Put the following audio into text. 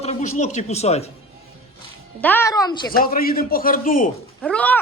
Завтра будеш локті кусати. Да, Ромчик? Завтра їдемо по харду. Ром!